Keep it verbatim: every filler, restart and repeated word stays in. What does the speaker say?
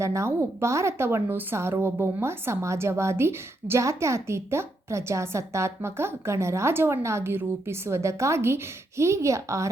ನಾವು ಭಾರತವನ್ನು ಸಾರ್ವಭೌಮ, ಸಮಾಜವಾದಿ, ಜಾತ್ಯತೀತ, ಪ್ರಜಾಸತ್ತಾತ್ಮಕ ಗಣರಾಜ್ಯವನ್ನಾಗಿ ರೂಪಿಸುವುದಕ್ಕಾಗಿ ಹೀಗೆ.